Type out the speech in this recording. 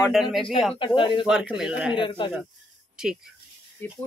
Border में भी आपको वर्क मिल रहा है पूरा। ठीक। ये।